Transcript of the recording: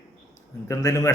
നിങ്ങൾക്ക് എന്തെങ്കിലും.